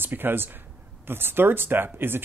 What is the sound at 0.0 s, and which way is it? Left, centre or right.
Speech, right.